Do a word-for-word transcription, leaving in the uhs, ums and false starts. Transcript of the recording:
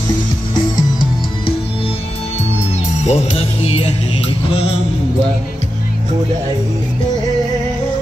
บ่ฮักอย่าให้ความหวัง ผู้ใดเด้